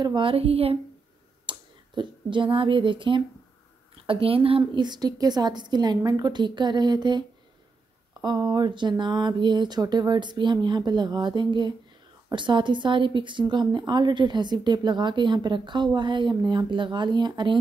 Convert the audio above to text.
करवा रही है। तो जनाब ये देखें, अगेन हम इस स्टिक के साथ इसकी अलाइनमेंट को ठीक कर रहे थे। और जनाब ये छोटे वर्ड्स भी हम यहाँ पे लगा देंगे और साथ ही सारी पिक्स जिनको हमने already adhesive tape लगा के यहाँ पे रखा हुआ है, ये हमने यहाँ पे लगा लिए हैं। अरेंज।